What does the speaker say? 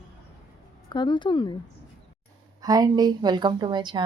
కదులుతుంది. హాయ్ అండి, welcome to my channel.